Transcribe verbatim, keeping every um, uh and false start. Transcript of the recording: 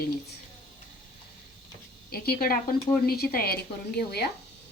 एकीकडे आपण फोडणीची तयारी करून घेऊया.